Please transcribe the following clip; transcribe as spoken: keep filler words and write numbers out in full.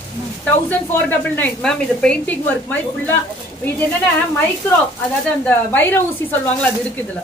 Thousand four double nine ma'am. இது painting work மாதிரி ஃபுல்லா. இது என்னன்னா மைக்ரோ, அதாவது அந்த வைர ஊசி சொல்லுவாங்களா, அது இருக்கு இதுல.